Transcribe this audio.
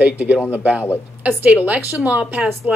Take to get on the ballot. A state election law passed